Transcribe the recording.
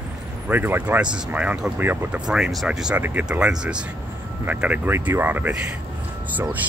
Regular glasses, my aunt hooked me up with the frames. I just had to get the lenses, and I got a great deal out of it. So.